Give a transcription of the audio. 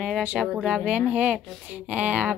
আশা পুরাবেন হে।